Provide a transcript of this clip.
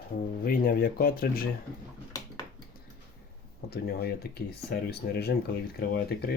Вийняв я картриджі. От у нього є такий сервісний режим, коли відкриваєте кришку.